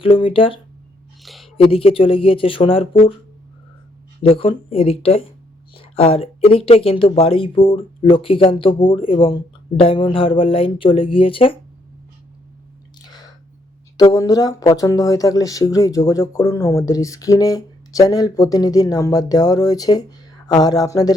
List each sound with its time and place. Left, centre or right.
0.0 s speech: left
1.2 s a sound: centre
1.6 s speech: left
4.2 s speech: left
13.0 s chewing: centre
13.9 s speech: centre